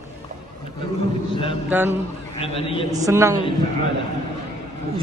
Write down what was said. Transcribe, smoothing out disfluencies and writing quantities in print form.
Dan senang.